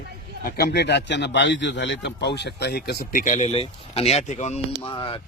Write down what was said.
Complete आजच्या 22 दिवस झाले, तर पाहू शकता हे कसं पीक आलेलं आहे. आणि या ठिकाणून.